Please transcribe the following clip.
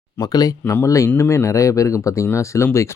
மக்களே, நம்மள இன்னுமே நிறைய பேருக்கு பார்த்தீங்கன்னா சிலம்பு.